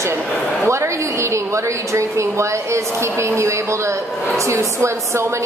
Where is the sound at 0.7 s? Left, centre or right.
Right.